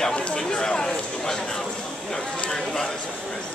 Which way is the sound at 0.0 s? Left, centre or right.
Centre.